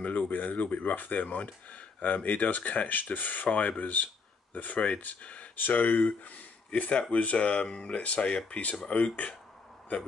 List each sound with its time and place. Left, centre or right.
0.0 s speech: left